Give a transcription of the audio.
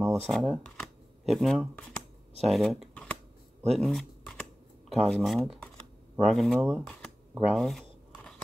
Malasada, Hypno, Psyduck, Litten, Cosmog, Roggenrola, Growlithe,